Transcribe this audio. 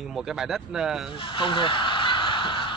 Một cái bãi đất không thôi.